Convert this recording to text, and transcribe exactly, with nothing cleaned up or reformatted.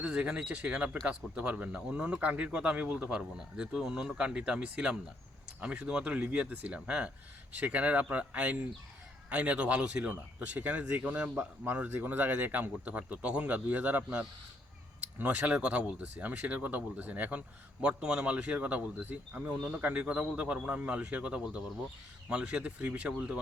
যেখানে ইচ্ছে সেখানে আপনি কাজ করতে পারবেন না। অন্য অন্য কান্ট্রির কথা আমি বলতে পারবো না, যেহেতু অন্য অন্য কান্ট্রিতে আমি ছিলাম না, আমি শুধুমাত্র লিবিয়াতে ছিলাম। হ্যাঁ, সেখানের আপনার আইন আইন এত ভালো ছিল না, তো সেখানে যে কোনো মানুষ যে কোনো জায়গায় যেয়ে কাম করতে পারতো। তখনকার দুই হাজার আপনার নয় সালের কথা বলতেছি আমি, সেটার কথা বলতেছি না। এখন বর্তমানে মালয়েশিয়ার কথা বলতেছি। আমি অন্য অন্য কান্ট্রির কথা বলতে পারবো না, আমি মালয়েশিয়ার কথা বলতে পারবো। মালয়েশিয়াতে ফ্রি ভিসা বলতে।